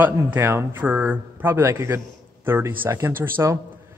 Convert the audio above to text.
Button down for probably like a good 30 seconds or so.